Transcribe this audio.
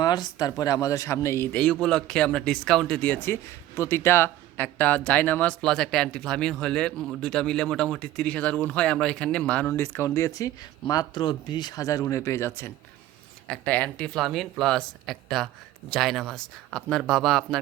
March, তারপরে আমাদের সামনে ঈদ, এই উপলক্ষে আমরা ডিসকাউন্টে দিয়েছি। প্রতিটা একটা জায়নামাজ প্লাস একটা অ্যান্টিফ্লামিন হলে দুইটা মিলে মোটামুটি 30,000 উন হয়। আমরা এখানে মান ডিসকাউন্ট দিয়েছি, মাত্র 20,000 উনে পেয়ে যাচ্ছেন একটা অ্যান্টিফ্লামিন প্লাস একটা জায়নামাজ। আপনার বাবা আপনার।